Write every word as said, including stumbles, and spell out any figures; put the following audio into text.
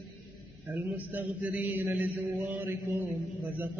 المستغفرين لزواركم رزق.